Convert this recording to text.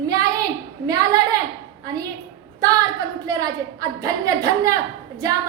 म्या येईन, म्या लढेन. आणि ताडकन उठले राजे. धन्य धन्य ज्या.